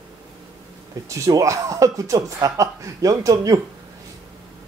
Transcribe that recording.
175, 아, 9.4, 0.6.